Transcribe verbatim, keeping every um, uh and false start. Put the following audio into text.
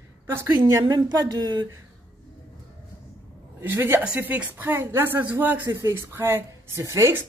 Parce qu'il n'y a même pas de... Je veux dire, c'est fait exprès. Là, ça se voit que c'est fait exprès. C'est fait exprès.